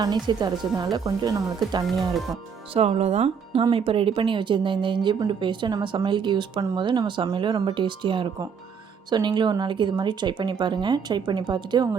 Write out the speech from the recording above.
தண்ணி சேர்த்து அரைச்சதுனால கொஞ்சம் நம்மளுக்கு தண்ணியாக இருக்கும். ஸோ அவ்வளோதான். நாம் இப்போ ரெடி பண்ணி வச்சுருந்த இந்த இஞ்சி பூண்டு பேஸ்ட்டை நம்ம சமையலுக்கு யூஸ் பண்ணும்போது நம்ம சமையலும் ரொம்ப டேஸ்டியாக இருக்கும். ஸோ நீங்களும் ஒரு நாளைக்கு இது மாதிரி ட்ரை பண்ணி பாருங்கள். ட்ரை பண்ணி பார்த்துட்டு உங்கள்